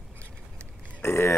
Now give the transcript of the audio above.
Yeah.